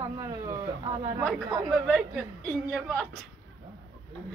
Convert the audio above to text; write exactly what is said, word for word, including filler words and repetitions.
Stannar och alla Man kommer verkligen ingen vart.